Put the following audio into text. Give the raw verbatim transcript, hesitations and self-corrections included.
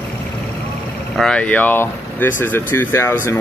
All right, y'all, this is a two thousand.